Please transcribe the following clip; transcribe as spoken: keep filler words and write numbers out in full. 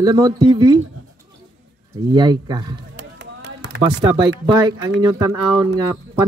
Lemon T V. Ayay ka. Basta bike-bike ang inyong tan-awon nga.